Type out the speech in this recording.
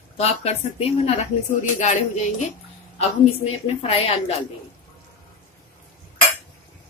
तो आप कर सकते हैं, वरना रखने से और ये गाढ़े हो जाएंगे। अब हम इसमें अपने फ्राई आलू डाल देंगे।